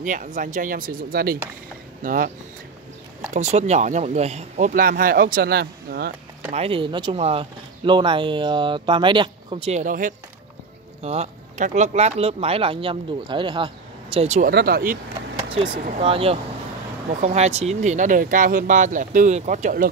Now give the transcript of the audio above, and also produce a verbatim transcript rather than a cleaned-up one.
Nhẹ dành cho anh em sử dụng gia đình. Đó. Công suất nhỏ nha mọi người. Ốp lam hai ốc chân lam. Đó. Máy thì nói chung là lô này toàn máy đẹp, không chê ở đâu hết. Đó. Các lớp lát lớp máy là anh em đủ thấy rồi ha. Chảy chụa rất là ít, chưa sử dụng bao nhiêu. một không hai chín thì nó đời cao hơn ba không tư, có trợ lực.